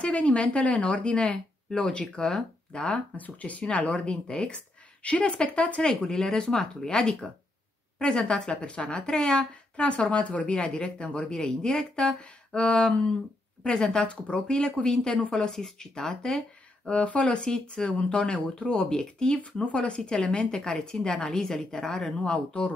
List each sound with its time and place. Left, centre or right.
0.0 s speech: left
3.2 s a woman's voice: left
6.0 s a woman's voice: centre
15.5 s a woman's voice: centre
16.9 s a woman's voice: left
17.4 s speech: centre
17.8 s speech: left
19.3 s a woman's voice: left
20.0 s a woman's voice: centre
22.1 s a woman's voice: left